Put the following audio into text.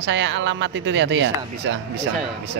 Saya alamat itu ya, ya? Bisa.